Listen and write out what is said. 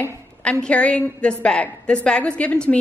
I'm carrying this bag. This bag was given to me.